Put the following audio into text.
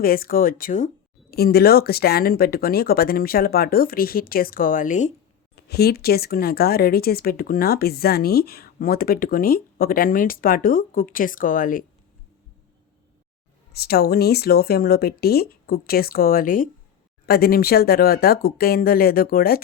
వేసుకోవచ్చు. ఇందులో ఒక స్టాండ్ని పెట్టుకొని ఒక 10 నిమిషాల పాటు ఫ్రీ హీట్ చేసుకోవాలి. హీట్ చేసుకున్నాక రెడీ చేసి పెట్టుకున్న పిజ్జాని మూత పెట్టుకుని ఒక 10 మినిట్స్ పాటు కుక్ చేసుకోవాలి. స్టవ్ని స్లో ఫ్లేమ్లో పెట్టి కుక్ చేసుకోవాలి. 10 నిమిషాల తర్వాత కుక్ అయిందో లేదో కూడా.